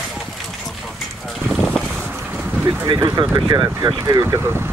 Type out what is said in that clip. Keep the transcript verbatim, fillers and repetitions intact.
tizennégy huszonötös jelenti a sérültket az.